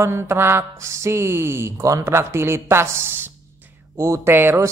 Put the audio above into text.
Kontraksi, kontraktilitas uterus.